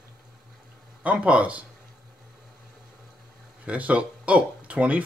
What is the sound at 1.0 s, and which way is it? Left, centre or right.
Speech, centre.